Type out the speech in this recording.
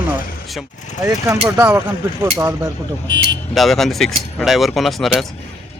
एक खान डावा खान पीठ पोहतो आज बाहेर कुठं पण. डाव्या खांदे फिक्स. ड्रायव्हर कोण असणार आहे आज?